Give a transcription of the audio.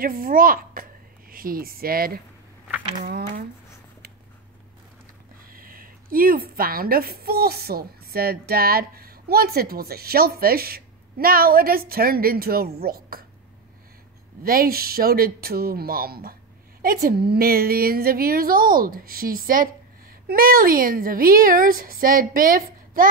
Of rock, he said. You found a fossil, said Dad. Once it was a shellfish. Now it has turned into a rock. They showed it to Mom. It's millions of years old, she said. Millions of years, said Biff.